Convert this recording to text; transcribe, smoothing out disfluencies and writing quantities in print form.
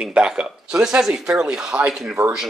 Backup. So this has a fairly high conversion.